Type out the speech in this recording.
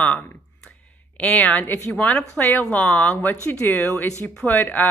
And if you want to play along, what you do is you put